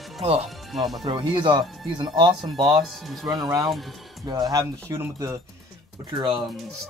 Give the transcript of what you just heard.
Oh, my throat. He's an awesome boss. He's running around, having to shoot him with your